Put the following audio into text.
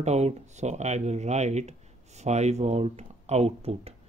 Out, so I will write 5 volt output.